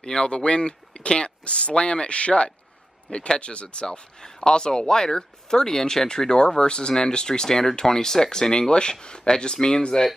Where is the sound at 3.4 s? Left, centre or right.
Left; by 8.5 s centre.